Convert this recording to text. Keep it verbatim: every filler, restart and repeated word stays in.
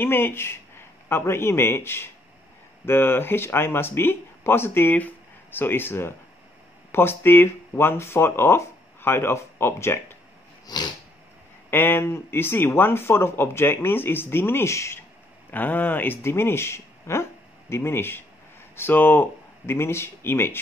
Image, upright image, the H I must be positive. So it's a positive one fourth of height of object. And you see, one fourth of object means it's diminished. Ah, it's diminished. Huh? Diminished. So, diminished image.